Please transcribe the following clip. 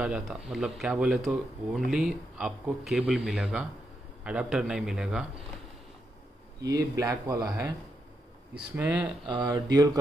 जाता, मतलब क्या बोले तो ओनली आपको केबल मिलेगा, अडाप्टर नहीं मिलेगा। ये ब्लैक वाला है, इसमें ड्यूअल।